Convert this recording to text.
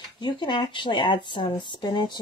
You can actually add some spinach.